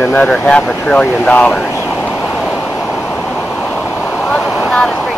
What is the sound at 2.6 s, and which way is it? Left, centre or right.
Waves, centre.